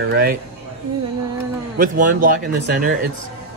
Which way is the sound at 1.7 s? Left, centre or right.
Right.